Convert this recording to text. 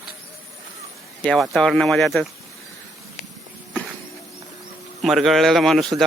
या वातावरणामध्ये आता मरगळलेला माणूससुद्धा.